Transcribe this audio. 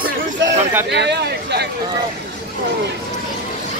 From here? Yeah, exactly.